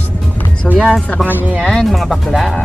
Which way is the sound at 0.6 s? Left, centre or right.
Centre.